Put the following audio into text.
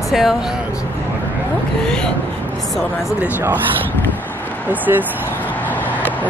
Hotel. Okay. It's so nice. Look at this, y'all. This is.